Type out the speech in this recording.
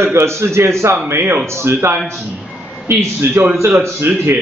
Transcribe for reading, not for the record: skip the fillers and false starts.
这个世界上没有磁单极，意思就是这个磁铁。